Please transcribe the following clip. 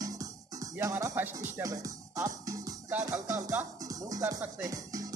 ये हमारा first step है। आप इस प्रकार हल्का हल्का मूव कर सकते हैं।